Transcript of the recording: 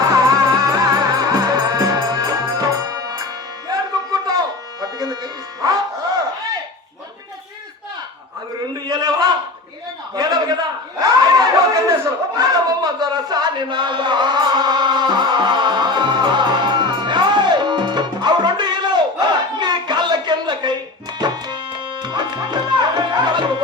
ఏం దుక్కుంటావు? కట్టు కింద కై. ఆ? అవి రెండు ఏలేవా? ఏలేవు కదా. అయినా దొరసాని నాదా. ఏయ్! అవి రెండు ఏలేవు. నీ కాళ్ళ కిందకై.